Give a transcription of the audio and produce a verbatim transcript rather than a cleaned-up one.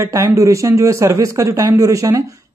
Time duration जो है, service का जो टाइम ड्यूरेशन है।